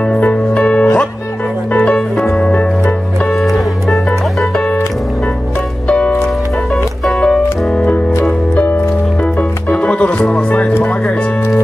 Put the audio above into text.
Оп! Я думаю, тоже слова знаете, помогайте.